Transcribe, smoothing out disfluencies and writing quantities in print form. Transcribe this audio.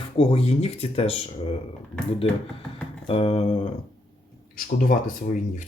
В кого є нігті, теж буде шкодувати свої нігті.